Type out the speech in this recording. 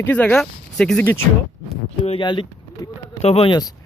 8 aga. 8'i geçiyor. İşte böyle geldik. Top oynuyoruz.